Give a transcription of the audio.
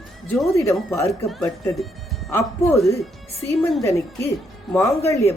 ஜோதிடம் பார்க்கப்பட்டது. அப்போது சீமந்தனுக்கு மாங்கல்ய